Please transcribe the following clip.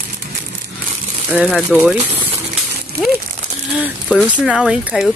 Vou levar dois. Ih, foi um sinal, hein? Caiu.